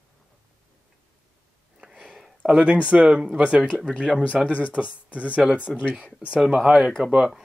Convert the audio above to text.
Allerdings, was ja wirklich, wirklich amüsant ist, ist, dass das ist ja letztendlich Salma Hayek, aber